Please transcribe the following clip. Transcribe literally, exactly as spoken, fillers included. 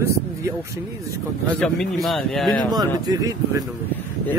Die auch Chinesisch konnten. Also Ich glaube minimal, ja, ja, ja. Minimal mit den Redewendungen. Ja.